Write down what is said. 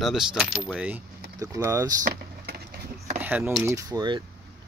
Other stuff away. The gloves, had no need for it.